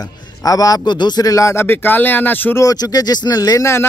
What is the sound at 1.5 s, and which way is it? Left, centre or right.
Speech, left.